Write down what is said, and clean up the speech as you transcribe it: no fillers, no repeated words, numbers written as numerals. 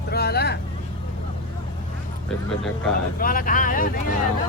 เป็นบรรยากาศเช้า